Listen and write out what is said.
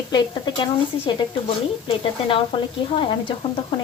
প্লেটটাতে কেন নিছি সেটা একটু বলি। প্লেটটাতে নেওয়ার ফলে কি হয়, আমি যখন তখন